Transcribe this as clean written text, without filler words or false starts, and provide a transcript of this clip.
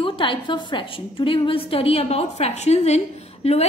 Types of fraction. Today we will study about fractions in lower